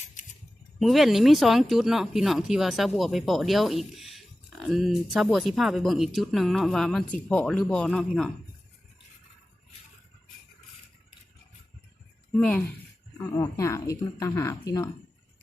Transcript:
มื้อเว้นนี่มีสองจุดเนาะพี่น้องที่ว่าสาวบัวไปเพาะเดี๋ยวอีก สาวบัวสิพาไปเบิ่งอีกจุดหนึ่งเนาะว่ามันสิเพาะหรือบ่เนาะพี่น้อง แม่เอาออกยากอีกต่างหากพี่น้อง